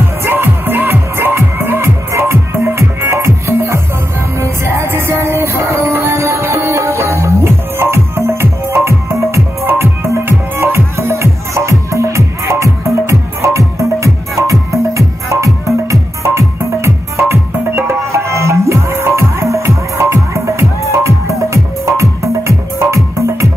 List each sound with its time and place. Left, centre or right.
0.2 s music: right
2.1 s music: right